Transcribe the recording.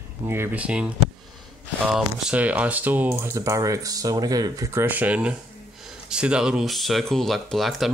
New everything. So I still have the barracks. So when I go to progression, see that little circle like black? That